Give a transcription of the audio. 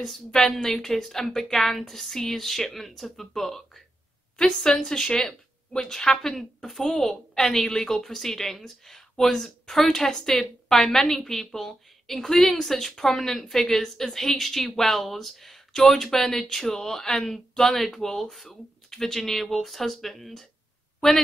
Then noticed and began to seize shipments of the book. This censorship, which happened before any legal proceedings, was protested by many people, including such prominent figures as H.G. Wells, George Bernard Shaw, and Leonard Woolf, Virginia Woolf's husband. When